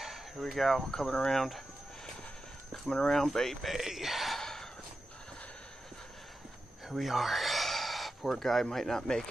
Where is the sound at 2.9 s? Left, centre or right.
Centre.